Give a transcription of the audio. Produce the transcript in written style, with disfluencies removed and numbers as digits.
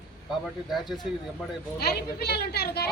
కాబట్టి దయచేసి ఇది ఎంబడే బోర్. పిల్లలు ఉంటారు.